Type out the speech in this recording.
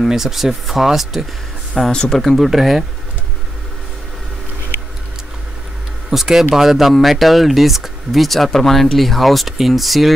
में सबसे fast super computer है। उसके बाद the metal disc which are permanently housed in sealed।